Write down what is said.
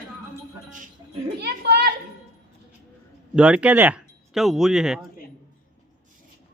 એક બોલ. દોડ કે લ્યા, ચો ઊભું છે.